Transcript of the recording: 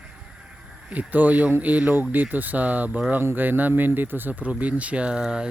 Ito yung ilog dito sa barangay namin dito sa probinsya.